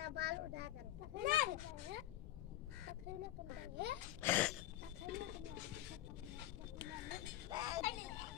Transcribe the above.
बाल उठा करो।